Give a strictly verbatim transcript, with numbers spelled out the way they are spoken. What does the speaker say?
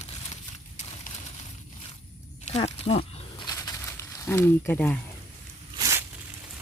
คักเนาะ อันนี้ก็ได้